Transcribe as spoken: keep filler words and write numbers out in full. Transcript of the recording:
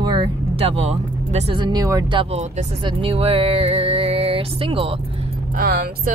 Double. This is a newer double. This is a newer single. Um, so.